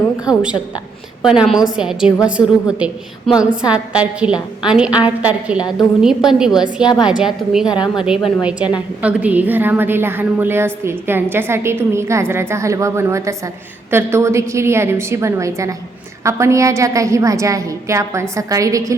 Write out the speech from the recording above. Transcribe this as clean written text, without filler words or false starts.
खाऊ शकता. पण अमावस्या जेव्हा सुरू होते मग 7 तारखेला आणि 8 तारखेला दोन्ही पण दिवस या भाज्या तुम्ही घरामध्ये बनवायच्या नाही. अगदी घरामध्ये लहान मुले असतील त्यांच्यासाठी तुम्ही गाजराचा हलवा बनवत असाल तर तो देखील या दिवशी बनवायचा नाही. आपण या ज्या काही भाज्या आहेत त्या आपण सकाळी देखील.